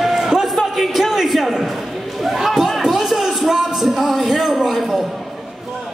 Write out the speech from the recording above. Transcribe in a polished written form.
Let's fucking kill each other! Buzzo's Rob's hair rival.